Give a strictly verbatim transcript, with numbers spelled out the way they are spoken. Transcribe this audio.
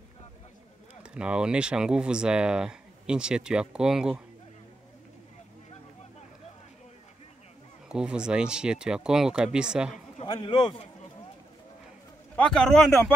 Tunawaonesha nguvu za nchi yetu ya Kongo, nguvu za nchi yetu ya Kongo kabisa. One love. Mpaka Rwanda.